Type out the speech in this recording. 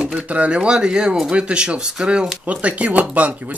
Тролливали, я его вытащил, вскрыл. Вот такие вот банки.